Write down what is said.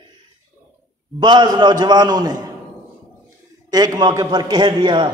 बाज़ नौजवानों ने एक मौके पर कह दिया।